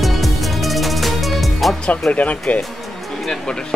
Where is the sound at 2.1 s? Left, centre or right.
Left.